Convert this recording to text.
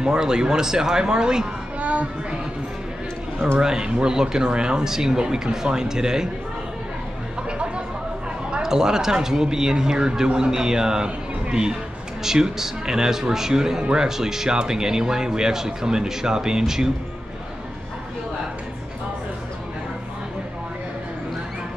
Marley, you want to say hi, Marley? Hello. All right, and we're looking around, seeing what we can find today. A lot of times we'll be in here doing the shoots, and as we're shooting, we're actually shopping anyway. We actually come in to shop and shoot.